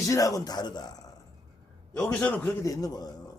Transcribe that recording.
귀신하고는 다르다. 여기서는 그렇게 돼 있는 거예요.